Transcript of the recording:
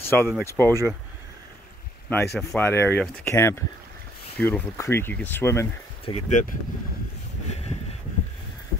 Southern exposure, nice and flat area to camp. Beautiful creek you can swim in, take a dip.